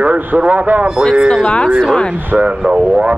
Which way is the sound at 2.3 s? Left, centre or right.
Right.